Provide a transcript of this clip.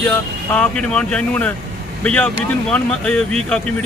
भैया आपकी demand genuine है भैया, with in 1 week आपकी।